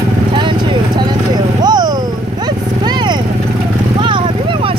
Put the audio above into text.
10 and 2, 10 and 2. Whoa, good spin. Wow, have you been watching?